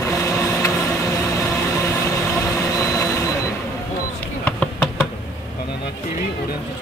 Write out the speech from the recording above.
바나나, 키위, 오렌지.